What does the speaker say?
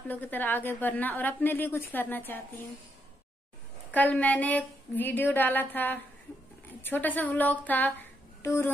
लोगों की तरह आगे बढ़ना और अपने लिए कुछ करना चाहती हूँ। कल मैंने एक वीडियो डाला था, छोटा सा व्लॉग था, 2।